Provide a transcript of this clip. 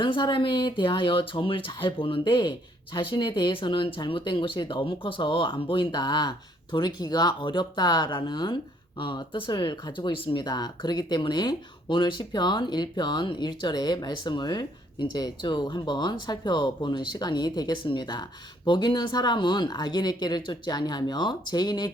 다른 사람에 대하여 점을 잘 보는데 자신에 대해서는 잘못된 것이 너무 커서 안 보인다. 돌이키기가 어렵다라는 뜻을 가지고 있습니다. 그렇기 때문에 오늘 시편 1편 1절의 말씀을 이제 쭉 한번 살펴보는 시간이 되겠습니다. 복 있는 사람은 악인의 길을 쫓지 아니하며 죄인의